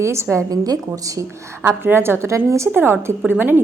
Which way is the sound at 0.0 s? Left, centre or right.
Right.